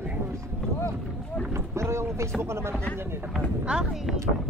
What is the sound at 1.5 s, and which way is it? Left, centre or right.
Boat, right.